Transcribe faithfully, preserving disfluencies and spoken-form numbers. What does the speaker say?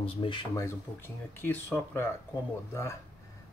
Vamos mexer mais um pouquinho aqui, só para acomodar.